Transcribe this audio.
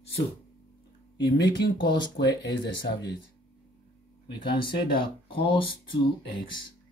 So, in making cos square x the subject, we can say that cos 2x.